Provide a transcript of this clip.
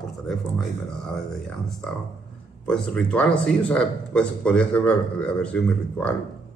Por teléfono y me la daba desde allá donde estaba. Pues ritual así, o sea, pues podría haber sido mi ritual.